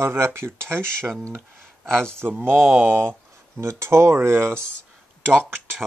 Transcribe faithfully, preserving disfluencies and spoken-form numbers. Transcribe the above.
A reputation as the more notorious Doctor.